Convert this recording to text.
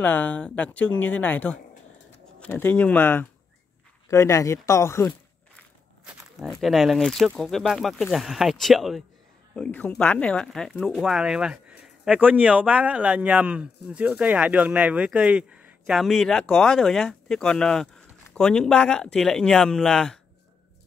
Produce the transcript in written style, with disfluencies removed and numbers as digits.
Là đặc trưng như thế này thôi. Thế nhưng mà cây này thì to hơn. Đấy, cây này là ngày trước có cái bác cái giá 2 triệu thì không bán này bạn. Đấy, nụ hoa này các bạn. Đấy, có nhiều bác là nhầm giữa cây hải đường này với cây trà my đã có rồi nhá. Thế còn có những bác thì lại nhầm là.